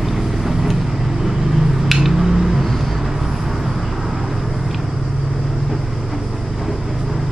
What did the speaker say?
(no speech)